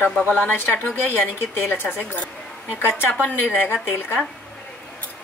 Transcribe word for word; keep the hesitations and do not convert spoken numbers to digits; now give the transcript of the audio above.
Bubble आना start हो गया, यानी कि तेल अच्छा से गर्म, कच्चापन नहीं रहेगा तेल का।